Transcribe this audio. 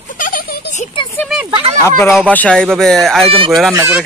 আপনারাও বাসায় এইভাবে আয়োজন করে রান্না করে।